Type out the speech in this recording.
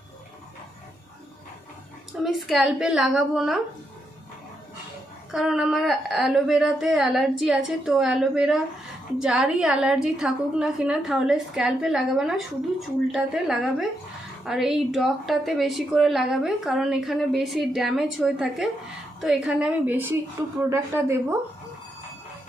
আমি স্ক্যাল্পে লাগাবো না, কারণ আমার অ্যালোভেরাতে অ্যালার্জি আছে। তো অ্যালোভেরা যারই অ্যালার্জি থাকুক না কিনা, তাহলে স্ক্যাল্পে লাগাবে না, শুধু চুলটাতে লাগাবে। আর এই ডগটাতে বেশি করে লাগাবে, কারণ এখানে বেশি ড্যামেজ হয়ে থাকে। তো এখানে আমি বেশি একটু প্রোডাক্টটা দেবো।